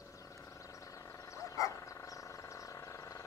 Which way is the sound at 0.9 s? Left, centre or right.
Left.